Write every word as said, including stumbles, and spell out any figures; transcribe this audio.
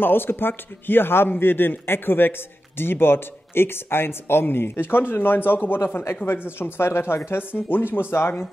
Mal ausgepackt. Hier haben wir den Ecovacs Deebot X eins Omni. Ich konnte den neuen Saugroboter von Ecovacs jetzt schon zwei, drei Tage testen und ich muss sagen,